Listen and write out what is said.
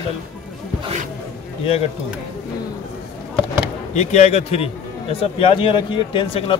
ये आएगा 2, ये क्या आएगा 3। ऐसा प्याज यहाँ रखिए, 10 सेकंड।